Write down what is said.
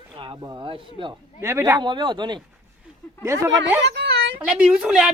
હા, બસ, બેહો. બે બેટા. બેહો, મોં બેહો, વાંધો નહીં. બે છોકરા બે. એટલે બીવું શું લે?